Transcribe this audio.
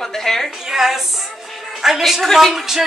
About the hair? Yes. I miss her long luxurious.